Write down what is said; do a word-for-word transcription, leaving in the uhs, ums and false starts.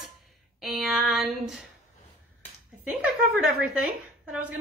And I think I covered everything that I was gonna.